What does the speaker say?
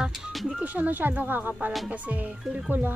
Hindi ko siya masyadong kakapalan kasi feel ko lang.